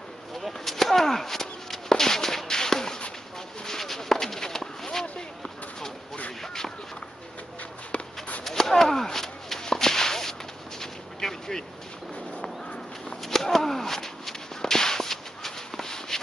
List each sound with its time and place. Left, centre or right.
0.4 s whip: centre
3.6 s a sound: centre
6.4 s a sound: centre
8.5 s whip: centre
10.8 s artillery fire: centre
13.2 s whip: centre